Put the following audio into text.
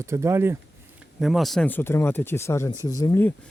Далі. Нема сенсу тримати ті саджанці в землі.